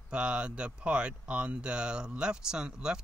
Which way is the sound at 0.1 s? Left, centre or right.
Centre.